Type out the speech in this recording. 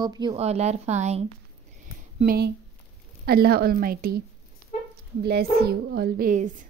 Hope you all are fine. May Allah Almighty bless you always.